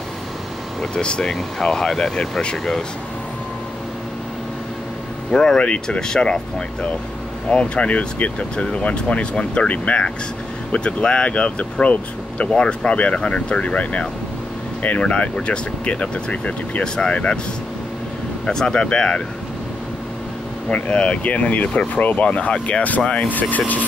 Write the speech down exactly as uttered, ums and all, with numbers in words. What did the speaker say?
With this thing, how high that head pressure goes. We're already to the shutoff point though. All I'm trying to do is get up to the one twenties, one thirty max. With the lag of the probes, the water's probably at a hundred thirty right now. And we're not, we're just getting up to three fifty P S I. That's, that's not that bad. When, uh, again, I need to put a probe on the hot gas line, six inches.